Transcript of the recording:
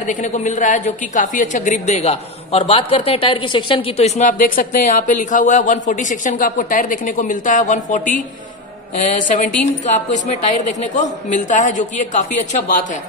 देखने को मिल रहा है, जो कि काफी अच्छा ग्रिप देगा। और बात करते हैं टायर की सेक्शन की, तो इसमें आप देख सकते हैं यहाँ पे लिखा हुआ है 140 सेक्शन का आपको टायर देखने को मिलता है, 140 17 का आपको इसमें टायर देखने को मिलता है, जो कि एक काफी अच्छा बात है।